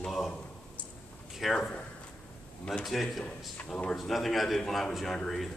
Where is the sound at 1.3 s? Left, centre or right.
Centre.